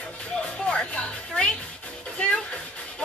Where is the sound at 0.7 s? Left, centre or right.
Centre.